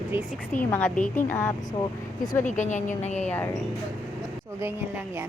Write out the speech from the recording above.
360, yung mga dating app. So, usually ganyan yung nangyayari. So, ganyan lang yan.